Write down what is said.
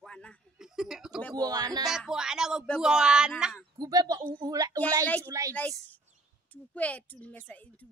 Wana. Gũkuo wana. Kubebwa wana, gũkuo wana. Kubebwa Yeah, ulight. Like tukue.